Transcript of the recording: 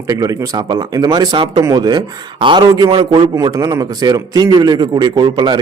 முட்டைகள் வரைக்கும் சாப்பிடலாம். இந்த மாதிரி சாப்பிடும் போது ஆரோக்கியமான கொழுப்பு மட்டும்தான் நமக்கு சேரும். தீங்கு விளைவிக்கக்கூடிய கொழுப்பெல்லாம்.